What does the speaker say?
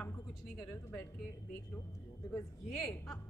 हमको कुछ नहीं कर रहे हो तो बैठ के देख लो, because ये।